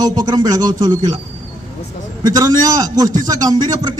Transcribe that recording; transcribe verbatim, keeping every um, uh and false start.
उपक्रम बेळगाव चालू केला. मित्रांनो, या गोष्टीचा गांभीर्य प्रत्येक.